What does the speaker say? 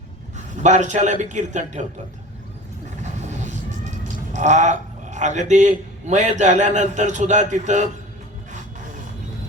बारशाला बी कीर्तन ठेवतात. अगदी मयत झाल्यानंतर सुद्धा तिथं.